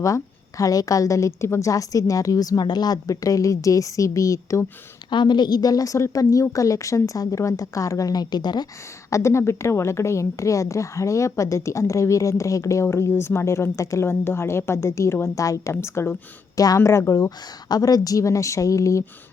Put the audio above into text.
ಹಳೆ ಕಾಲದಲ್ಲಿ ಇತ್ತು, ಇವಾಗ ಜಾಸ್ತಿ ಇದನ್ನ ಯಾರು ಯೂಸ್ ಮಾಡಲ್ಲ. ಅದು ಬಿಟ್ಟರೆ ಇಲ್ಲಿ JCB ಇತ್ತು. ಆಮೇಲೆ ಇದೆಲ್ಲ ಸ್ವಲ್ಪ ನ್ಯೂ ಕಲೆಕ್ಷನ್ಸ್ ಆಗಿರುವಂಥ ಕಾರ್ಗಳನ್ನ ಇಟ್ಟಿದ್ದಾರೆ. ಅದನ್ನು ಬಿಟ್ಟರೆ ಒಳಗಡೆ ಎಂಟ್ರಿ ಆದರೆ ಹಳೆಯ ಪದ್ಧತಿ, ಅಂದರೆ ವೀರೇಂದ್ರ ಹೆಗ್ಗಡೆ ಅವರು ಯೂಸ್ ಮಾಡಿರುವಂಥ ಕೆಲವೊಂದು ಹಳೆಯ ಪದ್ಧತಿ ಇರುವಂಥ ಐಟಮ್ಸ್ಗಳು, ಕ್ಯಾಮ್ರಾಗಳು, ಅವರ ಜೀವನ ಶೈಲಿ.